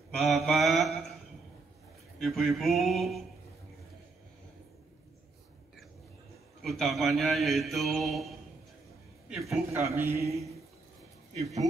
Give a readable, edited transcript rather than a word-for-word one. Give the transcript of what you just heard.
Bapak, Ibu-ibu, utamanya yaitu ibu kami, Ibu.